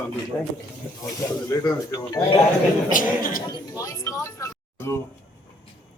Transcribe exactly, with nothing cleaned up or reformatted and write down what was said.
Late అయింది.